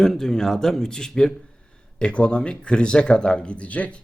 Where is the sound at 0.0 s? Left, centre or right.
Centre.